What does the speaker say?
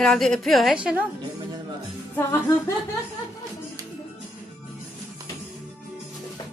Herhalde öpüyor he Şenol? Tamam.